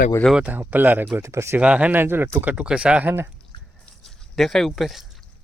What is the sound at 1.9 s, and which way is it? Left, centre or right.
Speech, right.